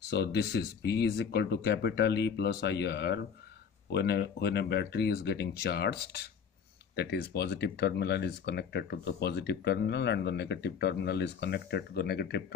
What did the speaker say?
So this is V is equal to capital E plus IR. When a battery is getting charged, that is positive terminal is connected to the positive terminal and the negative terminal is connected to the negative.